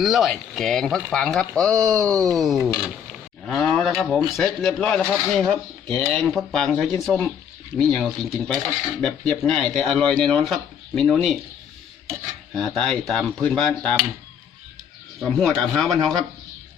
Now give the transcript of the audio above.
ร้อยแกงผักปังครับ เออ เอาละครับผมเสร็จเรียบร้อยแล้วครับนี่ครับ แกงผักปังใส่จิ้นส้มมีอย่างเอากินกินไปครับ แบบเรียบง่ายแต่อร่อยแน่นอนครับ เมนูนี้ หาใต้ตามพื้นบ้านตาม หัวตามหาบ้านเฮาครับ